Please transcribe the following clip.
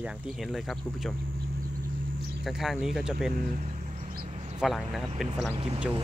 อย่างที่เห็นเลยครับคุณผู้ชม ข้างๆนี้ก็จะเป็น ฝรั่งนะครับ เป็นฝรั่งกิมจู